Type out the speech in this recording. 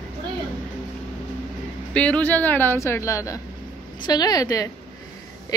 पेरूच्या झाडावर चढला आता. सगळे आहे ते.